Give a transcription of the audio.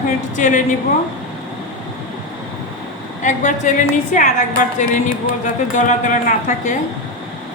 একটু চেলে নিব। একবার চেলে নিয়েছি, আর একবার চেলে নিব যাতে দলা দলা না থাকে।